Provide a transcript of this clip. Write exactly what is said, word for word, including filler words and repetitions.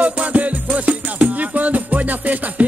Quando ele foi se casar. E quando foi na sexta-feira.